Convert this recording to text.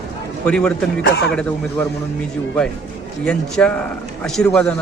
परिवर्तन विकास आघाडीचा उमेदवार म्हणून मी जी उभा आहे, यांच्या आशीर्वादानं.